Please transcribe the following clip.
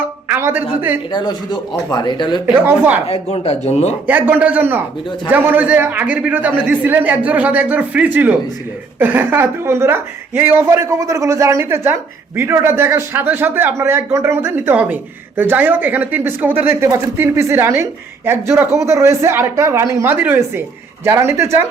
আমাদের যদি এটা হলো শুধু অফার, এটা হলো এটা offer? এক ঘন্টার জন্য। এক ঘন্টার জন্য। ভিডিও ছাড়া। যেমন ওই যে আগের ভিডিওতে আপনি দিচ্ছিলেন, এক জোড়ার সাথে এক জোড়া ফ্রি ছিল। Free ছিল। তো বন্ধুরা, এই অফারে কবুতরগুলো যারা নিতে চান, ভিডিওটা দেখার সাথে সাথে আপনারা এক ঘন্টার মধ্যে নিতে হবে। তো যাই হোক, এখানে তিন পিস কবুতর দেখতে পাচ্ছেন, তিন পিসই রানিং, এক জোড়া কবুতর রয়েছে আর একটা রানিং মাদি রয়েছে। যারা নিতে চান।